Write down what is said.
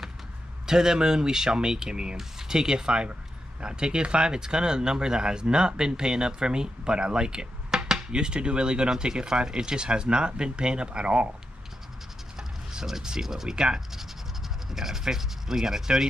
To the moon we shall make it, man. Ticket 5. Now, ticket 5, it's kind of a number that has not been paying up for me, but I like it. Used to do really good on ticket 5. It just has not been paying up at all. So let's see what we got. We got a 50, we got a 30.